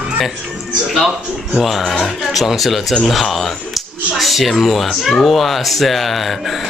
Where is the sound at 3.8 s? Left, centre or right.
Centre.